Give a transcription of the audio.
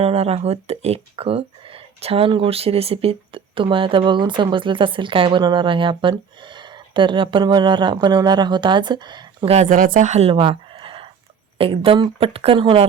बनवणार आहोत एक छान गोडशी रेसिपी. तुम्हाला आता बघून समजलंच असेल काय बनवणार आहे आपण. तर आपण बनवणार आहोत आज गाजराचा हलवा. एकदम पटकन होणार.